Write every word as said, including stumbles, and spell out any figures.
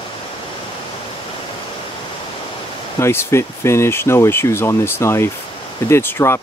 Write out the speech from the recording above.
Nice fit finish, no issues on this knife. I did strop.